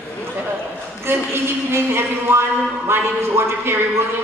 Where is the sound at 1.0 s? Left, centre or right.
Right.